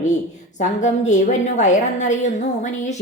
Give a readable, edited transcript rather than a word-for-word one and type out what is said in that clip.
സംഘം ജീവനു കയറെന്നറിയുന്നു മനീഷി.